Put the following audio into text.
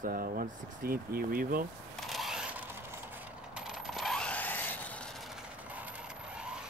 1/16 E Revo.